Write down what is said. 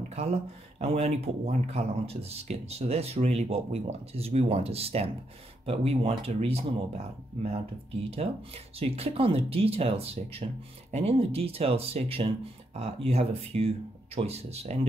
Color, and we only put one color onto the skin. So that's really what we want, is we want a stamp, but we want a reasonable amount of detail. So you click on the details section, and in the details section, you have a few choices. And